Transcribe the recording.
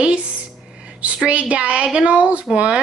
Straight diagonals, 1,